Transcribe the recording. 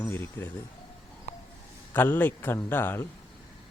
இருக்கிறது. கல்லை கண்டால்.